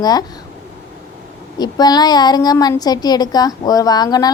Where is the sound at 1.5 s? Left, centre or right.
Centre.